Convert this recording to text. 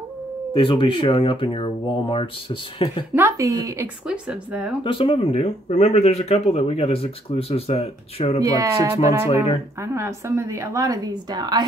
These will be showing up in your Walmarts. Not the exclusives, though. No, some of them do. Remember, there's a couple that we got as exclusives that showed up like 6 months later. I don't know. A lot of these down.